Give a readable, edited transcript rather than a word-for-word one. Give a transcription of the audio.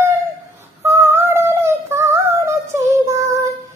ஆடலை காணச் செய்தாய்.